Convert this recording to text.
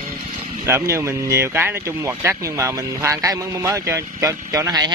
Giống như mình nhiều cái nói chung hoạt chất nhưng mà mình pha cái mới mới cho nó hay.